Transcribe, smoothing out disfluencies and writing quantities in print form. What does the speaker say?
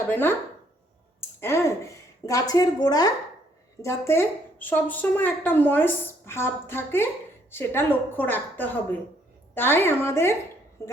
যাবে না। হ্যাঁ, গাছের গোড়া যাতে সবসময় একটা ময়েস্ট ভাব থাকে সেটা লক্ষ্য রাখতে হবে। তাই আমাদের।